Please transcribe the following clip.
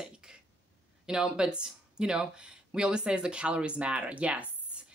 You know, but, you know, we always say the calories matter. Yes.